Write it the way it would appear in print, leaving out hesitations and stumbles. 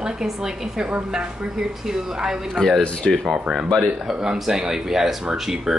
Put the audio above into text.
Like, is like if it were Mac were here too, I would not. Yeah, this is too small for him. But I'm saying like if we had it somewhere cheaper.